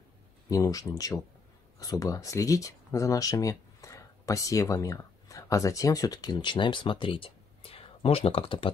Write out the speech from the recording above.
Не нужно ничего особо следить за нашими посевами. А затем все-таки начинаем смотреть. Можно как-то.